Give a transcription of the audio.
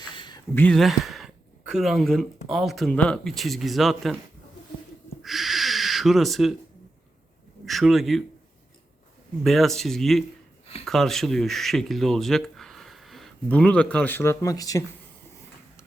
Bir de krankın altında bir çizgi zaten şurası, şuradaki beyaz çizgiyi karşılıyor. Şu şekilde olacak. Bunu da karşılatmak için.